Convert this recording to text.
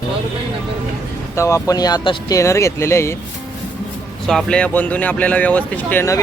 तर आपण या आता स्टेनर घेतलेले आहेत. सो आपल्या या बंधूने आपल्याला व्यवस्थित स्टेनर.